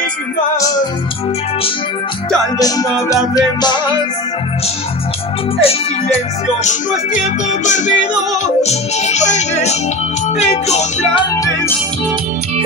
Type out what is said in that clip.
Tal vez nada de más. El silencio no es tiempo perdido. Puedes encontrarme.